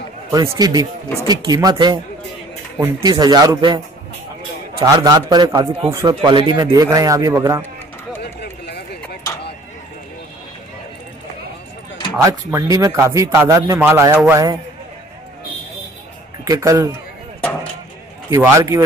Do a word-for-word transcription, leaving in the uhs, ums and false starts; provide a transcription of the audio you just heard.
और इसकी इसकी कीमत है उनतीस हजार रुपये। चार दांत पर है, काफ़ी खूबसूरत क्वालिटी में देख रहे हैं आप ये बकरा। आज मंडी में काफ़ी तादाद में माल आया हुआ है, क्योंकि कल त्योहार की।